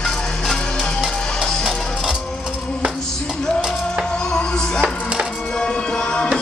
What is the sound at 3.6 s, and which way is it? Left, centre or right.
Music, centre.